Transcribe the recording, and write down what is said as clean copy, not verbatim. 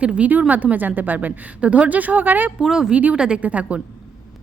ভিডিওর মাধ্যমে জানতে পারবেন। তো ধৈর্য সহকারে পুরো ভিডিওটা দেখতে থাকুন।